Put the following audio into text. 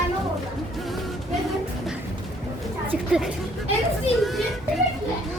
Çıktık.